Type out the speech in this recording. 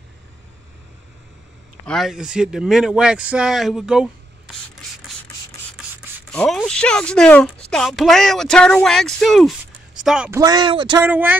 All right, let's hit the Minute Wax side. Here we go. Oh, shucks now. Stop playing with Turtle Wax too. Stop playing with Turtle Wax.